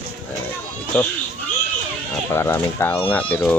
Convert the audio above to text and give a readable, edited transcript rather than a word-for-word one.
Ito, napakaraming tao nga pero.